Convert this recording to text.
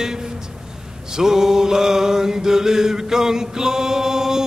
Zolang de leeuw kan kloppen.